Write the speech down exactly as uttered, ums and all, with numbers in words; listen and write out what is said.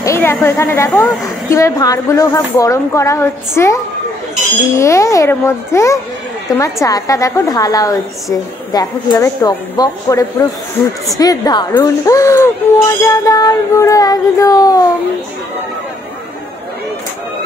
এই দেখো, এখানে দেখো কীভাবে ভাঁড়গুলো সব গরম করা হচ্ছে, দিয়ে এর মধ্যে তোমার চাটা দেখো ঢালা হচ্ছে। দেখো কিভাবে টকবক করে পুরো ফুটছে, দারুণ মজাদার পুরো একদম।